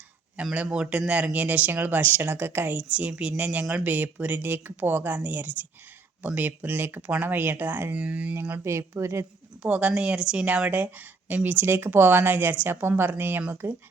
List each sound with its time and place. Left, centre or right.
0.5 s speech: centre
8.4 s speech: right
9.6 s speech: centre